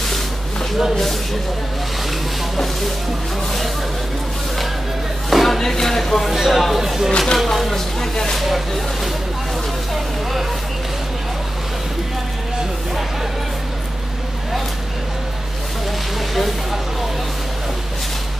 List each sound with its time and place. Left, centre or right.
5.3 s a sound: centre
5.6 s speech: centre
6.3 s speech: centre
7.1 s speech: left
7.7 s a sound: centre
8.4 s speech: centre
16.3 s vehicle: centre